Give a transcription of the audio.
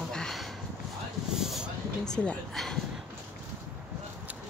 ค่ะ จั่งซี้แหละ